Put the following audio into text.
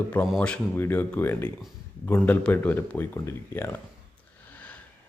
Promotion വീഡിയോയ്ക്ക് വേണ്ടി ഗുണ്ടൽപേട്ട് വരെ പോയിക്കൊണ്ടിരിക്കുകയാണ്.